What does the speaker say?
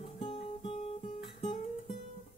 (no speech)